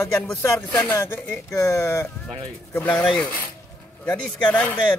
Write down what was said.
Bagian besar ke sana ke Blang Rayeuk. Jadi sekarang